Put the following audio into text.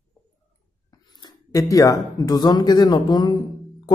এতিয়া দুজনকে যে নতুনকৈ।